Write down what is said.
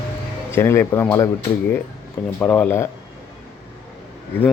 சென்னையில் இப்போ தான் மழை விட்டுருக்கு, கொஞ்சம் பரவாயில்ல. இதுவும்.